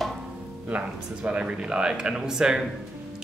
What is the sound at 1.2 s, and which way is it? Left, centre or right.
Speech, centre.